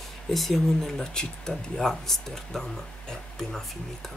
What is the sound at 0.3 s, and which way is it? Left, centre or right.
Speech, centre.